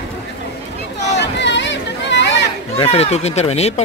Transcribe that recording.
El referee tuvo que intervenir para